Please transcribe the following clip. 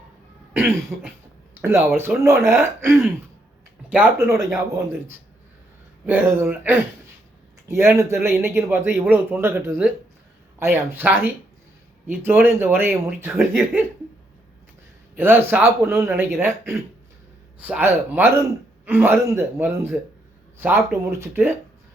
இல்லை, அவர் சொன்னோன்னே கேப்டனோட ஞாபகம் வந்துருச்சு, வேறு எதுவும் இல்லை. ஏன்னு தெரியல, இன்றைக்கின்னு பார்த்து இவ்வளோ தொண்டை கட்டுது. ஐ ஆம் சாரி. இத்தோடு இந்த உரையை முடித்துக் கொள்கிறேன். ஏதாவது சாப்பிட்ணுன்னு நினைக்கிறேன். மருந்து சாப்பிட்டு முடிச்சுட்டு.